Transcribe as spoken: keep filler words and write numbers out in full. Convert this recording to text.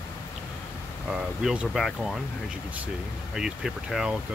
Uh, wheels are back on, as you can see. I use paper towel. It